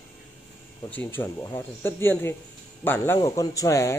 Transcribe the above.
Con chim chuẩn bộ hót. Tất nhiên thì bản năng của con chòe.